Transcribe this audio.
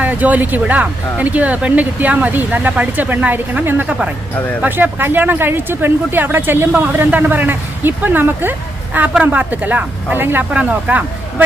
ജോലിക്ക് വിടാം, എനിക്ക് പെണ്ണ് കിട്ടിയാൽ മതി, നല്ല പഠിച്ച പെണ്ണായിരിക്കണം എന്നൊക്കെ പറയും. പക്ഷെ കല്യാണം കഴിച്ച് പെൺകുട്ടി അവിടെ ചെല്ലുമ്പം അവരെന്താണ് പറയണേ? ഇപ്പം നമുക്ക് അപ്പുറം പാത്തുക്കലാം, അല്ലെങ്കിൽ അപ്പുറം നോക്കാം. ഇപ്പൊ